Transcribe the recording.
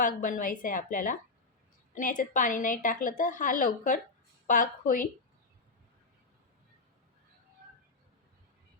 पाक बनवायचा आहे आपल्याला आणि याच्यात पाणी नाही टाकलं तर हा लवकर पाक होईल.